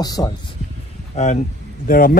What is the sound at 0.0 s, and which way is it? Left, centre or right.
Speech, centre.